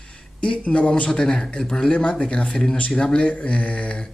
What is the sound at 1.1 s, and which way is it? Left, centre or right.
Speech, centre.